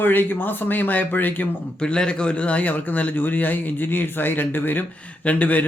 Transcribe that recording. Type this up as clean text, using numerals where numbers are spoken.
ആ സമയമായപ്പോഴേക്കും പിള്ളേരൊക്കെ വലുതായി, അവർക്ക് നല്ല ജോലിയായി, എൻജിനീയേഴ്സായി രണ്ടുപേരും.